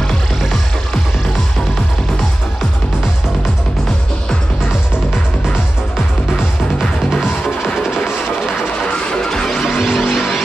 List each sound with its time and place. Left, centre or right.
6.8 s music: centre
7.8 s music: centre
9.1 s music: centre